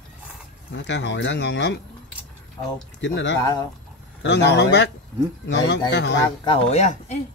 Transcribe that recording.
Đó, cá hồi đó ngon lắm. Chín rồi đó. Cái đó ngon lắm bác. Ngon lắm cá hồi. Cá hồi á.